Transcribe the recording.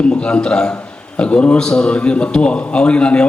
ಮುಖಾಂತರ ಗೌರವಿಸೋರಿಗೆ ಮತ್ತು ಅವರಿಗೆ ನಾನು.